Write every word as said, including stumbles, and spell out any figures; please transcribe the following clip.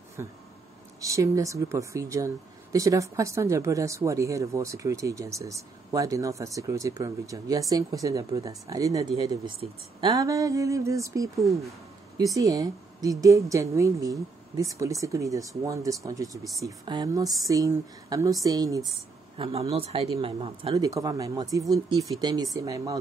Hmm. Shameless group of region. They should have questioned their brothers who are the head of all security agencies. Why the North are security prone region? You are saying question their brothers. I didn't know the head of the state. I beg you leave these people. You see, eh? The day genuinely these political leaders want this country to be safe. I am not saying, I'm not saying it's, I'm, I'm not hiding my mouth. I know they cover my mouth. Even if you tell me say my mouth.